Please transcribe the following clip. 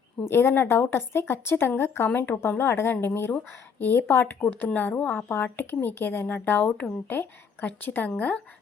ఏదైనా డౌట్ వస్తే ఖచ్చితంగా కామెంట్ రూపంలో అడగండి. మీరు ఏ పార్ట్ కుడుతున్నారు, ఆ పార్ట్కి మీకు ఏదైనా డౌట్ ఉంటే ఖచ్చితంగా.